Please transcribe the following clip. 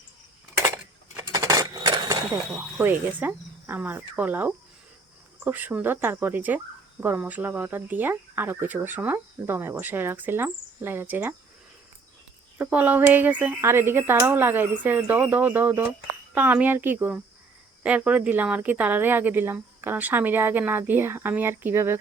দেখো হয়ে গেছে আমার পোলাও, খুব সুন্দর। তারপরে যে গরম মশলা পাউডার দিয়ে আরও কিছু সময় দমে বসায় রাখছিলাম লাইরা চেরা। তো পোলাও হয়ে গেছে। আর এদিকে তারাও লাগাই দিছে, দাও দাও দাও দাও। তো আমি আর কি করুম, তারপরে দিলাম আর কি, তারারে আগে দিলাম, কারণ স্বামীরে আগে না দিয়ে আমি আর কিভাবে।